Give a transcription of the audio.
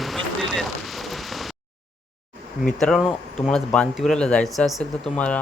बसलेले आहेत. मित्रांनो, तुम्हाला बांधतिवऱ्याला जायचं असेल तर तुम्हाला.